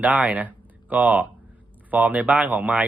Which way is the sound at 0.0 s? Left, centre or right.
Right.